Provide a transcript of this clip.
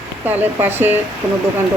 তাহলে পাশে কোনো দোকান।